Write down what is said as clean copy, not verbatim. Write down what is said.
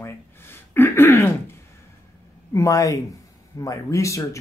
My research